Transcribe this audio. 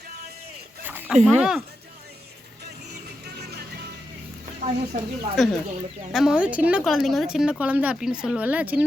அம்மா, நம்ம வந்து சின்ன குழந்தைங்க வந்து சின்ன குழந்தை அப்படின்னு சொல்லுவோம்ல, சின்ன.